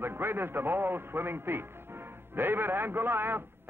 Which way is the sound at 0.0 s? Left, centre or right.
Right.